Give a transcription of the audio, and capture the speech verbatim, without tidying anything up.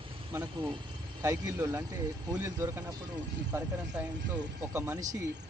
మనకు కైకిల్లో అంటే కూలీలు దొరకనప్పుడు ఈ పరికరం సాయంతో ఒక మనిషి.